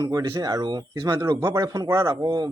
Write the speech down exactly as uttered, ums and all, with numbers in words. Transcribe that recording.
কৰি দিছে। আৰু কিছুমান ৰখিব পাৰে ফোন কৰাত আকৌ।